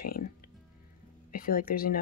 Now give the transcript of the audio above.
Chain. I feel like there's enough.